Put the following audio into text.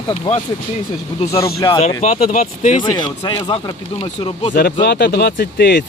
20 тисяч буду заробляти. Зарплата 20 тисяч. Диви, оце я завтра піду на цю роботу. Зарплата 20 тисяч.